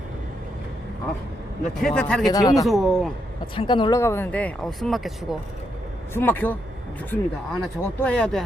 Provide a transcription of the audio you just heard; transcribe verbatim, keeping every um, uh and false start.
아, 나 트랙터 와, 타는 게 제일 대단하다. 무서워. 나 잠깐 올라가 보는데 어, 숨 막혀 죽어. 숨 막혀? 죽습니다. 아, 나 저거 또 해야 돼.